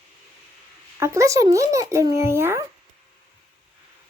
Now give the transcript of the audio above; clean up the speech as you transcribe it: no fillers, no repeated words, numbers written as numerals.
Arkadaşlar, niye netlemiyor ya?